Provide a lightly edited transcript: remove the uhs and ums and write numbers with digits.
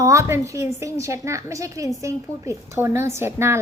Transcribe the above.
อ๋อ เป็น cleansing เช็ดหน้า ไม่ใช่ cleansing พูดผิดโทนเนอร์เช็ดหน้า